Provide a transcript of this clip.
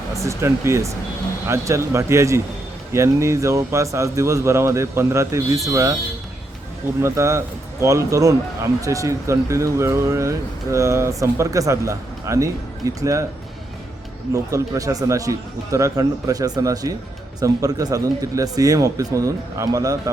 Assistant PS Anchal Bhatiaji यांनी जवळपास आज दिवसभरामध्ये 15 ते 20 वेळा पूर्णतः कॉल करून आमच्याशी कंटिन्यू वेळोवेळी संपर्क साधला आणि इथल्या लोकल प्रशासनाशी, उत्तराखंड प्रशासनाशी संपर्क साधून तिथल्या CM ऑफिसमधून आम्हाला.